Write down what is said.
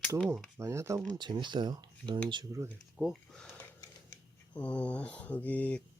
또 많이 하다 보면 재밌어요. 이런 식으로 됐고, 여기.